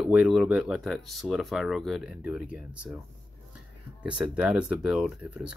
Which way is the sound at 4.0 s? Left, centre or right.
Centre.